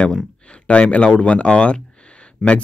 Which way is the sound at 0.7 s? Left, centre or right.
Left.